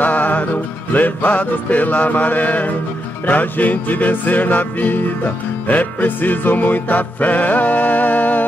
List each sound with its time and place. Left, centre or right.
0.0 s music: left